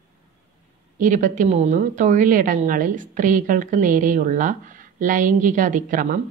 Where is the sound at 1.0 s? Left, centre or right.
Right.